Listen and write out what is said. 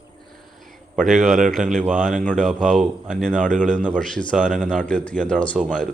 പഴയ കാലഘട്ടങ്ങളിൽ വാഹനങ്ങളുടെ അഭാവവും അന്യനാടുകളിൽ നിന്ന് ഭക്ഷ്യസാധനങ്ങൾ നാട്ടിലെത്തിക്കാൻ തടസ്സവുമായിരുന്നു.